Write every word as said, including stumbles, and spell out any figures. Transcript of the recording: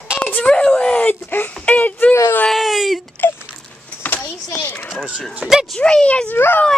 It's ruined! It's ruined! What are you saying? Let me see your teeth. The tree is ruined!